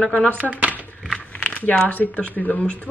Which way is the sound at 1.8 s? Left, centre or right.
Left.